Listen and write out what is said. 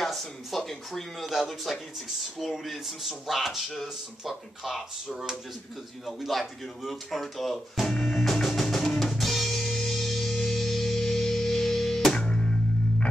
Got some fucking creamer that looks like it's exploded, some sriracha, some fucking cough syrup, just because, you know, we like to get a little turned up.